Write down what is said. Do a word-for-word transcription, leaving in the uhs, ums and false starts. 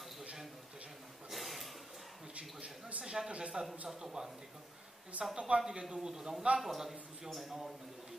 Nel Duecento, nel Trecento, nel Quattrocento, nel Cinquecento. Nel Seicento c'è stato un salto quantico. Il salto quantico è dovuto da un lato alla diffusione enorme del libro,